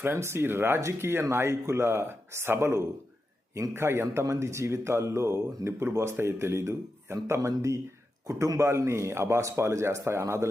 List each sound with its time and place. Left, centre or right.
0.0 s speech: right